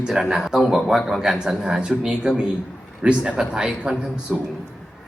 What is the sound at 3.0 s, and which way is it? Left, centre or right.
Music, right.